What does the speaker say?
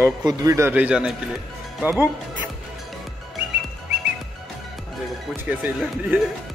और खुद भी डर रही जाने के लिए। बाबू देखो पूछ कैसे हिला रही है।